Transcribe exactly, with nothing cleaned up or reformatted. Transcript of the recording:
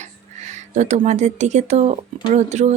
তো তোমাদের দিকে তো রৌদ্র।